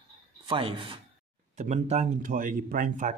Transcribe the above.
5. Te mynta ngin thoh ïa ki prime factor.